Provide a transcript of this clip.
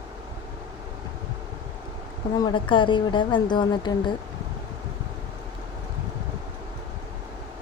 അപ്പോൾ നമ്മുടെ കറി ഇവിടെ വെന്ത് വന്നിട്ടുണ്ട്.